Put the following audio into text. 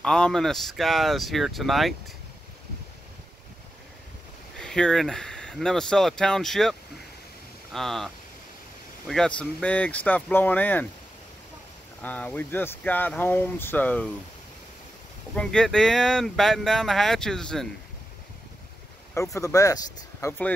Ominous skies here tonight. Here in Nimisila Township. We got some big stuff blowing in. We just got home, so we're gonna get in, batten down the hatches, and hope for the best. Hopefully